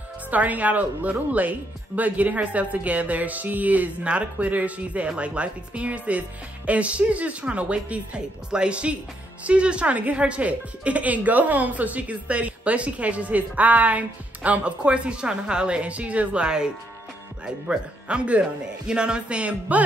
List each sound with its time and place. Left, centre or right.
0.3 s speech: right